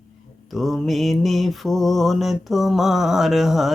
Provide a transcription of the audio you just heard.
তুমি নিপুণ তোমার।